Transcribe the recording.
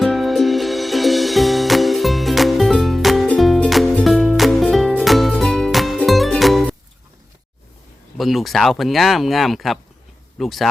เบิ่งลูกสาวเพิ่นงามงามครับ ลูกสาว